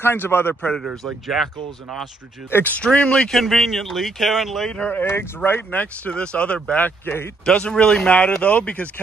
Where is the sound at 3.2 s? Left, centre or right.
Centre.